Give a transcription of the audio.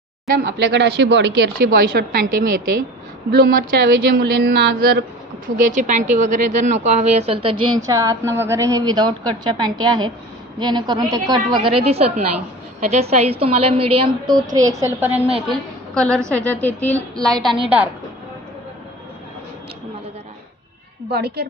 Madam, आपल्याकडे अशी body केअरची boy short panty मिळते. ब्लूमरच्या ऐवजी मुलींना जर फुग्याची पॅन्टी वगैरे जर नको हवी असेल तर जीन्सच्या आतनं वगैरे हे विदाऊट कटच्या पॅन्टी आहेत, जेणेकरून ते कट वगैरे दिसत नाही. ह्याच्यात साईज तुम्हाला मीडियम टू 3XLपर्यंत मिळतील. कलर्स ह्याच्यात येतील लाईट आणि डार्क. तुम्हाला जरा बॉडी केअर.